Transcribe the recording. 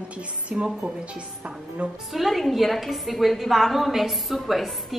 Tantissimo come ci stanno. Sulla ringhiera che segue il divano ho messo questi